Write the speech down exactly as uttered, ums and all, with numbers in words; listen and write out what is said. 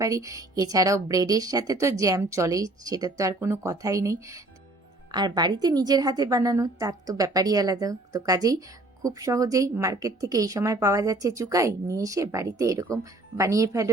পারি। এছাড়াও ব্রেডের সাথে তো জ্যাম চলেই, সেটা তো আর কোনো কথাই নেই। আর বাড়িতে নিজের হাতে বানানো তার তো ব্যাপারই আলাদা। তো কাজেই খুব সহজেই মার্কেট থেকে এই সময় পাওয়া যাচ্ছে চুকাই, নিয়ে এসে বাড়িতে এরকম বানিয়ে ফেলো।